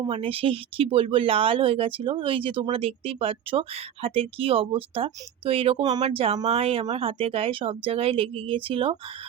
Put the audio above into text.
মানে সেই কি বলবো লাল হয়ে গেছিলো। ওই যে তোমরা দেখতেই পাচ্ছ হাতের কি অবস্থা। তো এরকম আমার জামায়, আমার হাতে গায়ে সব জায়গায় লেগে গিয়েছিলো।